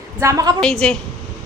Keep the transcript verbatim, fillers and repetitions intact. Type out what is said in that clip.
জামা কাপড়। এই যে।